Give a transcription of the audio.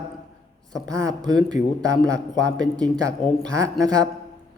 สภาพพื้นผิวตามหลักความเป็นจริงจากองค์พระนะครับ